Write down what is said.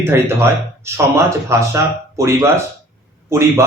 নির্ধারিত হয় সমাজ, ভাষা, পরিবার।